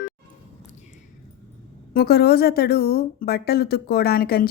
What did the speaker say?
ఒకరోజు అతడు బట్టలు ఉతుక్కోవడానికని.